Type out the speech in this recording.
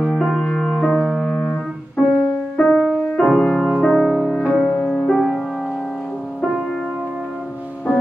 (no speech)